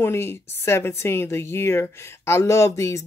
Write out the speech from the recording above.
2017, the year. I love these.